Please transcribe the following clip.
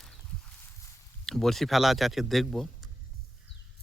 বড়শি ফেলা আছে, আজকে দেখবো।